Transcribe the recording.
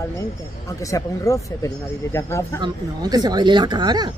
Totalmente. Aunque sea por un roce, pero una videollamada. No, aunque se va a verle la cara.